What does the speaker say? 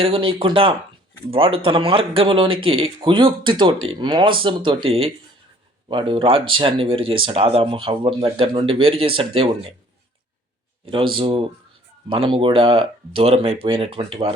ఎరుగునీయకుండా వాడు తన మార్గములోనికి కుయుక్తితోటి, మోసముతోటి వాడు రాజ్యాన్ని వేరు చేశాడు. ఆదాము హవ్వ దగ్గర నుండి వేరు చేశాడు దేవుణ్ణి. ఈరోజు మనము కూడా దూరం అయిపోయినటువంటి వారు.